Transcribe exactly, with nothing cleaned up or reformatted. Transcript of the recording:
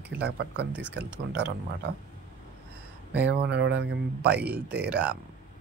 ఇలా పట్టుకొని తీసుకెళ్తూ ఉంటారు అనమాట. మేము నడవడానికి బయలుదేరాం.